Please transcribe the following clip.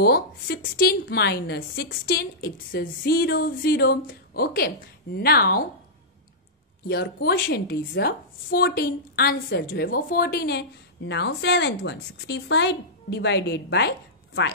16 minus 16, it's a 0 0. Okay, now your quotient is a 14. Answer जो है वो 14 है। Now seventh one, 65 divided by 5.